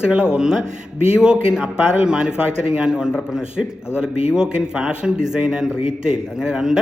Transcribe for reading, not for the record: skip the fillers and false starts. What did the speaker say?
ഒന്ന് BVoc in apparel manufacturing and entrepreneurship, അതുപോലെ BVoc in fashion design and retail. അങ്ങനെ രണ്ട്.